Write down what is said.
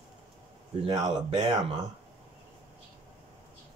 In Alabama.